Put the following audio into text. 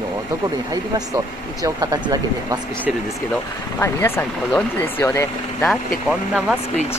のところに入りますと、一応形だけね、マスクしてるんですけど、まあ皆さんご存知ですよね。だってこんなマスク1